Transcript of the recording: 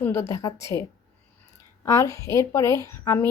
সুন্দর দেখাচ্ছে। আর এরপরে আমি।